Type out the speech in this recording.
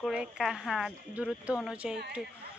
করে দূরত্ব অনুযায়ী একটু।